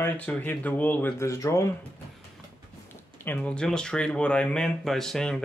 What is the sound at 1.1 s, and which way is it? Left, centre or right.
Speech, left.